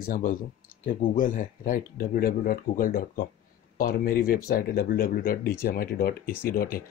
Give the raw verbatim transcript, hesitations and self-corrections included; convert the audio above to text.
Example दूँ कि Google है, right, W W dot Google dot com और मेरी वेबसाइट है W W dot D G M I T dot A C dot in.